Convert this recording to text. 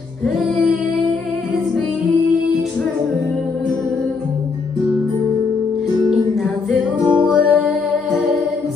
Please be true. In other words,